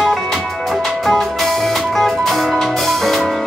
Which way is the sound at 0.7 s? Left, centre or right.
Centre.